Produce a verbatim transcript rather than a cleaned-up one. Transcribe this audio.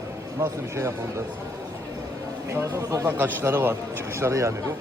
Nasıl bir şey yapıldı? Sağdan soldan kaçışları var, çıkışları yani bu.